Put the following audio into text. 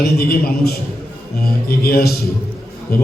চারিদিকে মানুষ এগিয়ে আসছে।